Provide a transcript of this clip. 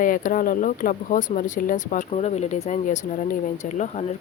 ఎకరాలలో club house మరియు children's park కూడా వీళ్ళు డిజైన్ చేస్తున్నారండి. ఈ వెంచర్లో 100.